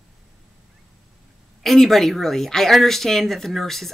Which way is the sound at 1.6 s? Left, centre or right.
Centre.